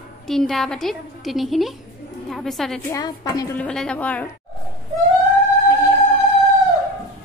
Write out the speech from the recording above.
তিনিটা বাতিত তিনিখিনি। তাৰপিছত এতিয়া পানী তুলিবলৈ যাব আৰু।